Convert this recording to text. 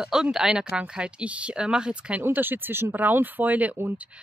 Irgendeiner Krankheit. Ich mache jetzt keinen Unterschied zwischen Braunfäule und